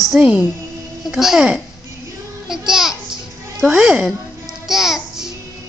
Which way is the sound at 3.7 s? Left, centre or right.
Centre.